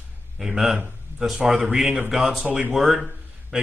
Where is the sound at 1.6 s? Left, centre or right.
Centre.